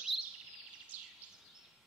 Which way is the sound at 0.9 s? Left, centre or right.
Right.